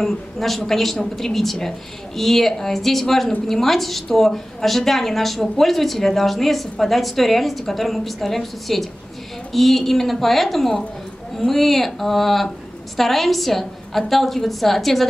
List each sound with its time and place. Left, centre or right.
0.0 s a woman's voice: centre